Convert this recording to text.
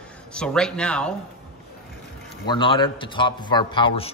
So right now, we're not at the top of our power.